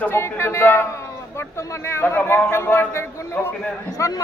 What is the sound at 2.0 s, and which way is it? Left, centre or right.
A man's voice, left.